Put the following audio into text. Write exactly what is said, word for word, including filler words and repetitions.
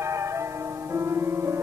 (no speech)